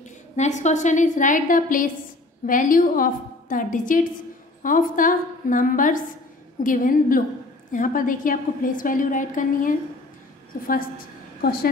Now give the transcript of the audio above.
Next question is write the place value of the digits of the numbers given below. यहाँ पर देखिए आपको place value right करनी है। So first question.